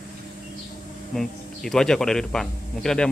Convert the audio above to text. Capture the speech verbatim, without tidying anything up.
Itu aja kok dari depan. Mungkin ada yang